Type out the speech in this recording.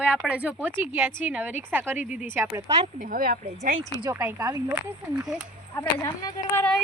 હવે આપણે જો પહોંચી ગયા છીએ ને હવે રિક્ષા કરી દીધી છે આપણે પાર્ક ને હવે આપણે જઈ છીએ. જો કંઈક આવી લોકેશન છે આપણા જામનગર વાળા.